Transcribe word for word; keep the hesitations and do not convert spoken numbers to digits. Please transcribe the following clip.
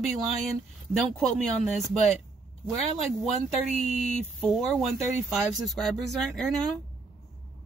Be lying. Don't quote me on this, but we're at like one thirty-four, one thirty-five subscribers right now.